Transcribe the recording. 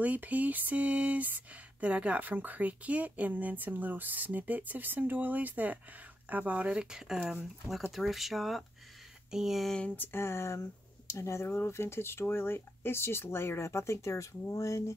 Pieces that I got from Cricut, and then some little snippets of some doilies that I bought at a like a thrift shop, and another little vintage doily. It's just layered up. I think there's one.